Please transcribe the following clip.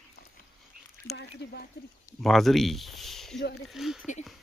बाजरी, बाजरी. बाजरी. ज्वारी.